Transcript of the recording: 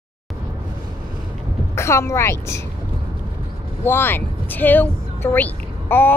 Come right. 1, 2, 3. All.